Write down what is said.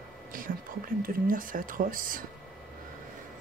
J'ai un problème de lumière, c'est atroce.